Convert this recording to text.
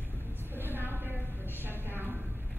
Let's put them out there, let's shut down.